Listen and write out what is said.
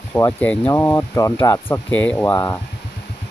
Qhuav ces nyob rau nram txoj kev uas.